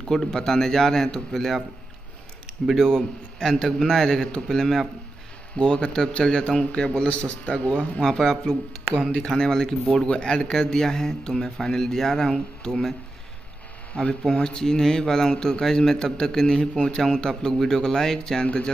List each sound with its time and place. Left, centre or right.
0.1 s speech: centre
2.7 s a man's voice: centre; by 8.0 s left
8.0 s speech: centre
10.0 s speech: left
14.3 s a man's voice: centre
17.0 s speech: centre